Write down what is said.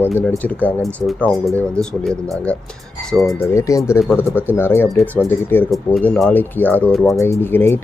வந்து நடிச்சிருக்காங்கன்னு சொல்லிட்டு அவங்களே வந்து சொல்லியிருந்தாங்க. ஸோ அந்த வேட்டையன் திரைப்படத்தை பற்றி நிறைய அப்டேட்ஸ் வந்துக்கிட்டே இருக்க போது, நாளைக்கு யார் வருவாங்க, இன்றைக்கி நைட்.